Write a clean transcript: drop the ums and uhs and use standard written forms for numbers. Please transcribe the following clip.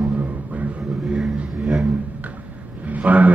Waiting for the beginning to the end. And finally.